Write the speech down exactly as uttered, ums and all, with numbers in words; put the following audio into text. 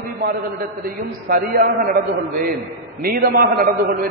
மனைவிமார்களிடத்திலேயும் சரியாக நடந்து கொள்வேன், நீதமாக நடந்து கொள்வேன்.